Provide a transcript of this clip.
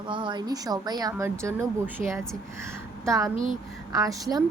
হয়নি, সবাই আমার জন্য বসে আছে। তা আমি আসলাম।